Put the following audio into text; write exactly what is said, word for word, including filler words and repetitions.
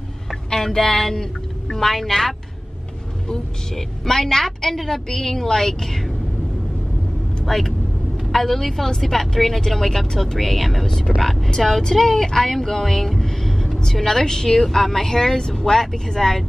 And then my nap, oh shit. My nap ended up being like, like, I literally fell asleep at three and I didn't wake up till three A M It was super bad. So today I am going to another shoot. Uh, my hair is wet because I